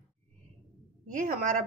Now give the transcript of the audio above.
ये हमारा।